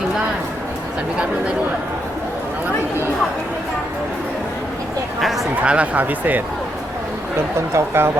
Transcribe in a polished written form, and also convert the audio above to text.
ได้ใส่บริการเพิ่มได้ด้วย รองรับ4G อ่ะสินค้าราคาพิเศษ เริ่มต้น 99